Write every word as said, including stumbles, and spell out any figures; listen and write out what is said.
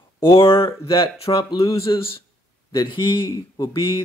or that Trump loses, that he will be